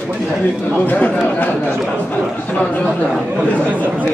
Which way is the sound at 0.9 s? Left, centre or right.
Left.